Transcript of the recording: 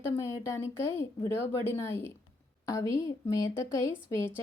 మేయటానికై విడువబడినాయి. అవి మేతకై స్వేచ్ఛ.